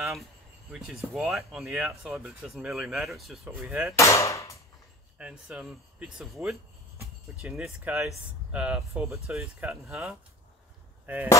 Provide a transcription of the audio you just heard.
Which is white on the outside, but it doesn't really matter, it's just what we had. And some bits of wood, which in this case are 4x2s cut in half, and